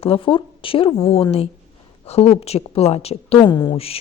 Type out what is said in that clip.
Світлофор червоний. Хлопчик плаче, тому що.